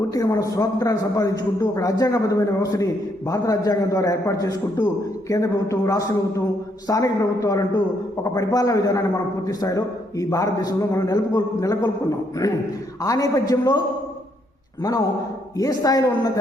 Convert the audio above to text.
పూర్తిగా మనం స్వాతంత్రాన్ని సంపాదించుకుంటూ ఒక రాజ్యాంగబద్ధమైన వ్యవస్థని భారత రాజ్యాంగం ద్వారా ఏర్పాటు చేసుకుంటూ కేంద్ర ప్రభుత్వం, రాష్ట్ర ప్రభుత్వం, స్థానిక ప్రభుత్వాలంటూ ఒక పరిపాలనా విధానాన్ని మనం పూర్తి స్థాయిలో ఈ భారతదేశంలో మనం నెలకొల్పుకున్నాం. ఆ నేపథ్యంలో మనం ఏ స్థాయిలో ఉన్న